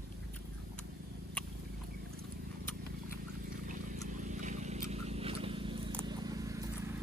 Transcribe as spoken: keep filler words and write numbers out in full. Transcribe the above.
(no speech)